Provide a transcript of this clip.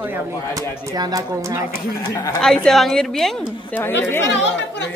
Que anda con Ahí se van a ir bien, se van a ir bien.